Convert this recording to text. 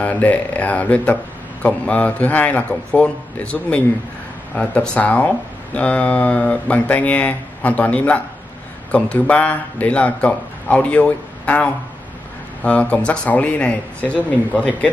Để luyện tập. Cổng thứ hai là cổng phone để giúp mình tập sáo bằng tai nghe hoàn toàn im lặng. Cổng thứ ba đấy là cổng audio out. Cổng jack 6 ly này sẽ giúp mình có thể kết.